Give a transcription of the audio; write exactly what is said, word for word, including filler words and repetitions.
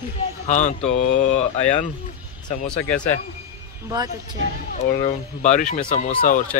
हाँ तो अयान, समोसा कैसा है? बहुत अच्छा है। और बारिश में समोसा और चाय।